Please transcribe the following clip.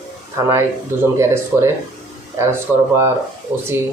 থানায় দুজনকে অ্যারেস্ট করে। অ্যারেস্ট করার পর ওসি।